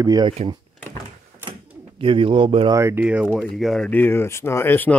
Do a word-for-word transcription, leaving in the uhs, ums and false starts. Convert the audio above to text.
Maybe I can give you a little bit of idea what you got to do. It's not it's not.